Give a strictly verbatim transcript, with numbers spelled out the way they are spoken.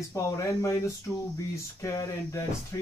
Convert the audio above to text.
Power n minus two b square, and that is three.